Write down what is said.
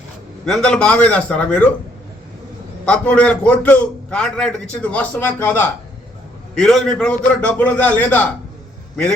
నిందలు మా మీద వేస్తారా మీరు? 13,000 కోట్లు కాంట్రాక్ట్కి ఇచ్చింది వాస్తవమా కాదా? ఈరోజు మీ ప్రభుత్వంలో డబ్బులు ఉందా లేదా? మీ